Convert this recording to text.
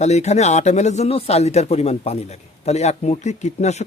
তাহলে এখানে 8 ml এর জন্য 4 লিটার পরিমাণ পানি লাগে। তাহলে এক মুঠি কীটনাশক।